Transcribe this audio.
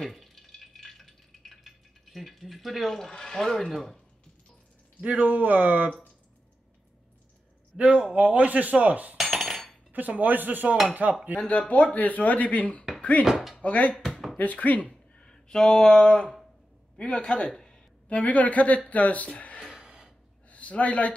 See, you put the oil in there. Little oyster sauce. Put some oyster sauce on top. And the board is already been cleaned. Okay, it's clean. So we're going to cut it. Then we're going to cut it slightly like.